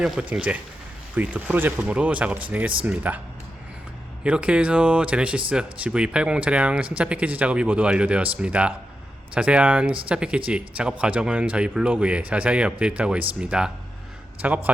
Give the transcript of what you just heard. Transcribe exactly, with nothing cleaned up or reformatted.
코팅제 브이투 프로 제품으로 작업 진행했습니다. 이렇게 해서 제네시스 지브이팔십 차량 신차 패키지 작업이 모두 완료되었습니다. 자세한 신차 패키지 작업 과정은 저희 블로그에 자세하게 업데이트하고 있습니다. 작업